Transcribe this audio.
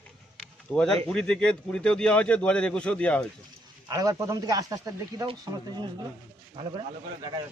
2020 থেকে 20তেও দেওয়া হয়েছে, 2021-এও দেওয়া হয়েছে। আরেকবার প্রথম থেকে আস্তে আস্তে দেখিয়ে দাও সমস্ত জিনিসগুলো ভালো করে।